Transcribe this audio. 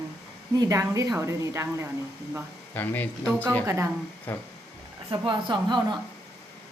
นี่ดังที่เฒ่าเดี๋ยวนี้ดังแล้วนี่เห็นบ่ ดังใน โตเก่าก็ดัง ครับ เฉพาะช่องเฮาเนาะ